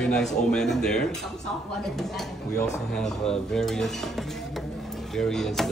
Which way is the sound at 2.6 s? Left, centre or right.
Centre.